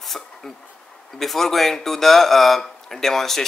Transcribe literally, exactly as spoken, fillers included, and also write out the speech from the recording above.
Before going to the uh, demonstration.